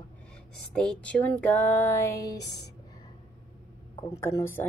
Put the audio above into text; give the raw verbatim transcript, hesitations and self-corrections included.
Stay tuned, guys. Kung kanusa.